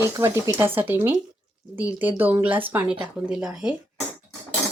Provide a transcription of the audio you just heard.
एक वाटी पिठासाठी मी 1.5 ते 2 ग्लास पाणी टाकून दिलं आहे.